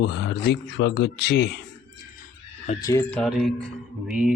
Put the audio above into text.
હાર્દિક સ્વાગત છે. આજે તારીખ 20.